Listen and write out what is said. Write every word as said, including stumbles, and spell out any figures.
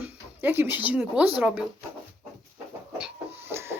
Jaki mi się dziwny głos zrobił.